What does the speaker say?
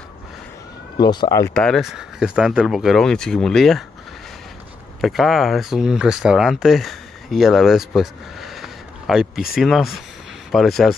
Los altares que están entre el Boquerón y Chiquimulilla. Acá es un restaurante y a la vez pues hay piscinas para echar.